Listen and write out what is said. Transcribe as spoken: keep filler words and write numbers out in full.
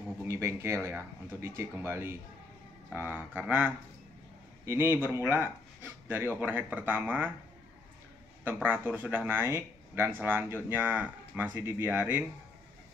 Hubungi bengkel ya untuk dicek kembali. Nah, karena ini bermula dari overheat pertama, temperatur sudah naik dan selanjutnya masih dibiarin.